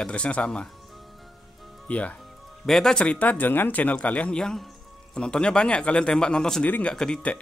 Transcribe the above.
Addressnya sama. Ya, beda cerita dengan channel kalian yang penontonnya banyak. Kalian tembak nonton sendiri nggak kedetek.